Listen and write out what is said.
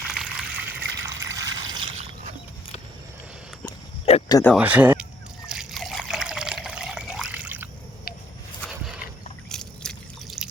একটা দেওয়া শেষ।